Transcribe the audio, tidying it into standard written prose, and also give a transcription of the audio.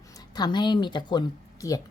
ทำให้มีแต่คนเกลียด